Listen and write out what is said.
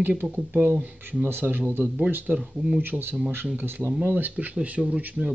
Покупал, в общем, насаживал этот больстер, умучился, машинка сломалась, пришлось все вручную.